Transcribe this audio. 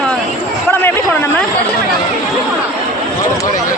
போலாமா? எப்படி போகணும் நம்ம?